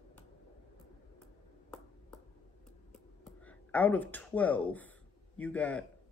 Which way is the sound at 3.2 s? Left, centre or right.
Centre.